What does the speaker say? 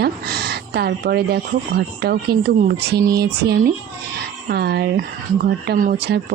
তারপরে দেখো ঘরটাও কিন্তু মুছে নিয়েছি আমি। আর ঘরটা মোছার